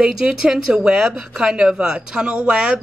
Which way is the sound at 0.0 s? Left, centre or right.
Centre.